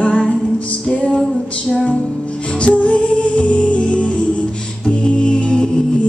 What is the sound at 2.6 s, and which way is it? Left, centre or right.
Music, left.